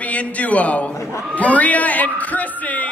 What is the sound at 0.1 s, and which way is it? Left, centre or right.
A man's voice, left.